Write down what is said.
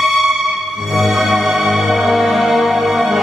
(no speech)